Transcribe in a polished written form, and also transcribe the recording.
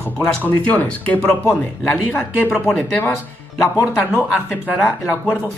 Con las condiciones que propone la Liga, que propone Tebas, Laporta no aceptará el acuerdo.